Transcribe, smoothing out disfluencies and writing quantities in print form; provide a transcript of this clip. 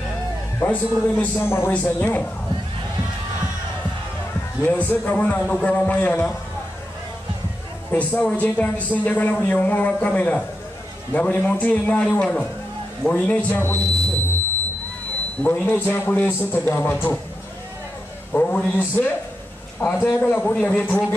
Bazzukulu b'emisambwa bweza nnyo. Yenze Kabona Ndugga Bamweyana. Essaawa gyentandise njagala buli omu owa kamera na buli muntu yenna ali wano ng'olina ekyakuleese, tega amatu owulirize, atayagala kuwulira byetwogera.